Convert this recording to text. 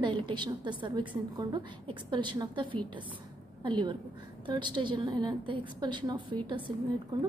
Dilatation of the cervix ನಿಂತ್ಕೊಂಡು expulsion of the foetus ಅಲ್ಲಿವರೆಗೂ. Third ಸ್ಟೇಜಲ್ಲಿ ಏನಾಗುತ್ತೆ? Expulsion of foetus ಇಟ್ಕೊಂಡು.